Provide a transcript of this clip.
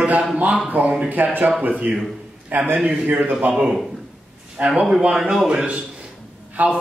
That Mach cone to catch up with you, and then you hear the baboom. And what we want to know is how